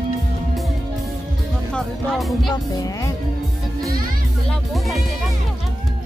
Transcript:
Nó thọ được cho cũng có vẻ.